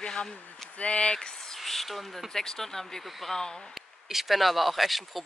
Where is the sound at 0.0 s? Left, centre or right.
Centre.